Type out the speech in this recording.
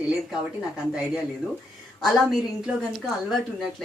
చేయలేదు కాబట్టి నాకు అంత ఐడియా లేదు. అలా మీరు ఇంట్లో కనుక అలవాటు ఉన్నట్లయితే.